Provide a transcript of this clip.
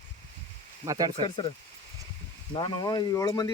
ಮಾತಾಡಿ sir. Sir, ನಾನು 7 ಮಂದಿ.